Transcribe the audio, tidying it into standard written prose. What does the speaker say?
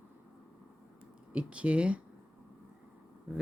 2.